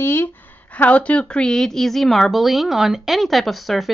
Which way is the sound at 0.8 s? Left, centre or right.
Left.